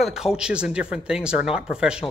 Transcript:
Of the coaches and different things are not professional.